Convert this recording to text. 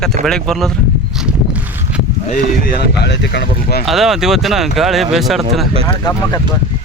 ಬೆಳಗ್ಗೆ ಬರ್ಲದ್ರ. ಇದು ಏನೋ ಗಾಳಿ ಐತಿ, ಕಾಣ ಬರಲ್ಪ. ಅದೇ ಮತ್ತೆ ಇವತ್ತಿನ ಗಾಳಿ ಬೇಸಾಡ್ತೀನಿ.